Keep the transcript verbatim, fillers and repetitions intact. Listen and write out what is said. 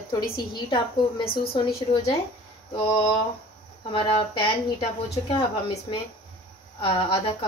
थोड़ी सी हीट आपको महसूस होनी शुरू हो जाए तो हमारा pan heat up हो चुका है। अब हम इसमें आधा कप।